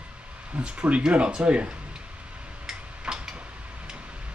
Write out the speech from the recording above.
That's pretty good, I'll tell you.